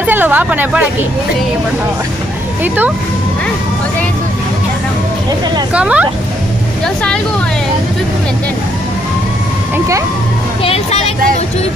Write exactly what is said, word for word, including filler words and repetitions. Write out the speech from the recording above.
Se lo voy a poner por aquí. Sí, por favor. ¿Y tú? Ah, José Jesús. ¿Cómo? Yo salgo en Chuy Pimentel. ¿En qué? Que él sale como Chuy.